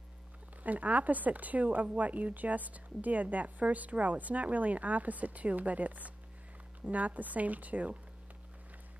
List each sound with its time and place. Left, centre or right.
0.7 s speech: right